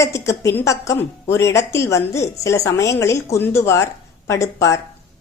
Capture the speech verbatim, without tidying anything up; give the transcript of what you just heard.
பின்பக்கம் ஒரு இடத்தில் வந்து சில சமயங்களில் குந்துவார், படுப்பார்.